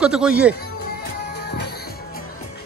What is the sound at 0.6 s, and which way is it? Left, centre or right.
Music, left.